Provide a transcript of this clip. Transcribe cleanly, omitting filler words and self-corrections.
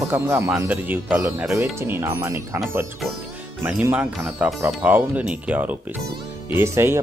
నమ్మకంగా మా అందరి జీవితాల్లో నెరవేర్చి నీ నామాన్ని ఘనపరచుకోండి. మహిమ, ఘనత, ప్రభావంలో నీకే ఆరోపిస్తూ యేసయ్య.